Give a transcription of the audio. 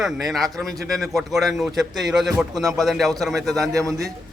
నేను ఆక్రమించింటే నేను కొట్టుకోవడానికి నువ్వు చెప్తే ఈరోజే కొట్టుకుందాం పదండి, అవసరమైతే దాని ఏముంది.